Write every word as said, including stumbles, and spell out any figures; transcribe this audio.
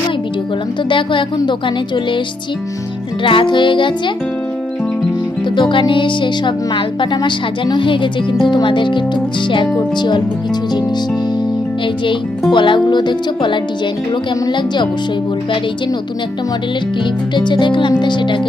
আমি ভিডিও করলাম। তো দেখো এখন দোকানে চলে এসেছি, রাত হয়ে গেছে। তো দোকানে এসে সব মালপাট আমার সাজানো হয়ে গেছে, কিন্তু তোমাদেরকে একটু শেয়ার করছি অল্প কিছু জিনিস। এই যে এই পলাগুলো দেখছো, পলার ডিজাইনগুলো কেমন লাগছে অবশ্যই বলবে। আর এই যে নতুন একটা মডেলের ক্লিপ উঠেছে দেখলাম, তা সেটাকে।